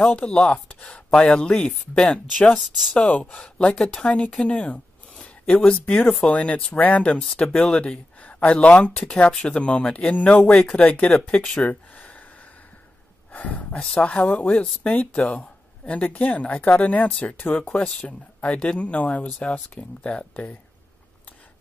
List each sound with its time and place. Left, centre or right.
0.0 s rub: left
0.9 s speech: centre
5.1 s a sound: centre
6.3 s speech: left
7.2 s speech: centre
7.5 s speech: left
11.7 s a sound: left
13.3 s speech: left
17.6 s speech: left